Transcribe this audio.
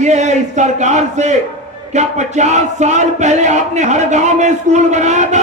ये है इस सरकार से, क्या 50 साल पहले आपने हर गांव में स्कूल बनाया था?